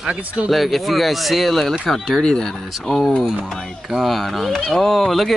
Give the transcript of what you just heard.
I can still do Look, if you guys see it, look how dirty that is. Oh my god. Oh, look at.